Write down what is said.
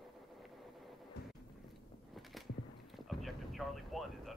Objective Charlie 1 is under.